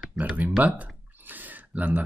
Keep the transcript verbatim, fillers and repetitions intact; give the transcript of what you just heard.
Berdin bat, lambda.